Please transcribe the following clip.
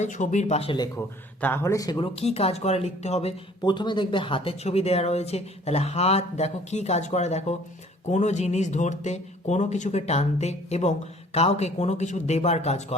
ছবির পাশে লেখো। তাহলে সেগুলো কি কাজ করে লিখতে হবে। প্রথমে দেখবে হাতের ছবি দেওয়া রয়েছে, তাহলে হাত দেখো কি কাজ করে, দেখো কোনো জিনিস ধরতে, কোনো কিছুকে টানতে এবং কাউকে কোনো কিছু দেবার কাজ করে।